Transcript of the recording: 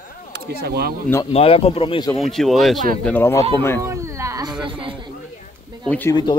Esa guagua. No, no haga compromiso con un chivo de eso, que nos lo vamos a comer. Un chivito.